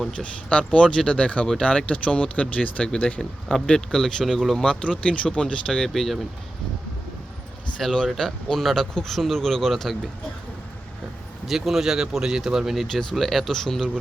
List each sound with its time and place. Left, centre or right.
0.2 s speech: left
3.8 s speech: centre
4.5 s speech: centre
7.8 s speech: centre
11.4 s speech: centre
12.9 s speech: centre